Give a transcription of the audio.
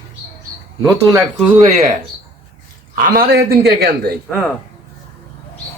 নতুন এক হুজুর আইয়া আমারে সেদিনকে জ্ঞান দেয়। হ্যাঁ।